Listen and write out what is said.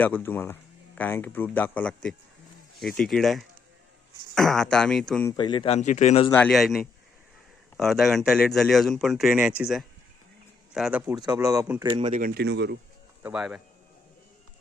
दाखवतो तुम्हाला, कारण की प्रूफ दाखवावं लागते. हे तिकीट आहे. आता आम्ही इथून पहिले, आमची ट्रेन अजून आली आहे नाही, अर्धा घंटा लेट झाली अजून, पण ट्रेन याचीच आहे. तर आता पुढचा ब्लॉग आपण ट्रेनमध्ये कंटिन्यू करू. तर बाय बाय.